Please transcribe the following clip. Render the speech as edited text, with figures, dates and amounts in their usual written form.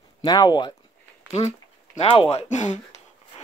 Now what? Hmm? Now what?